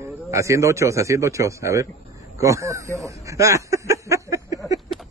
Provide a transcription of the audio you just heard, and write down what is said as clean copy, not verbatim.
Haciendo ochos, haciendo ochos. A ver. ¿Cómo?